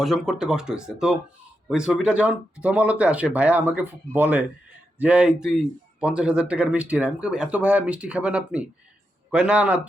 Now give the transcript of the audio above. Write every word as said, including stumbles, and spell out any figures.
হজম করতে কষ্ট হয়েছে। তো ওই ছবিটা যখন প্রথম আলোতে আসে, ভাইয়া আমাকে বলে যে এই তুই পঞ্চাশ হাজার টাকার মিষ্টি না। আমি কই, এত ভাইয়া মিষ্টি খাবেন আপনি? কয় না না।